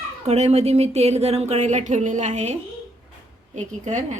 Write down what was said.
कढईमध्ये मी तेल गरम करायला ठेवलेलं आहे एकीकर.